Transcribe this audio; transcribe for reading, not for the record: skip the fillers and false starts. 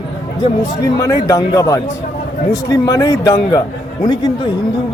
যে মুসলিম মানেই দাঙ্গাবাজ, মুসলিম মানেই দাঙ্গা। উনি কিন্তু হিন্দু।